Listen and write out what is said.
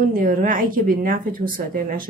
رأی که به نفعتون صادر نشده.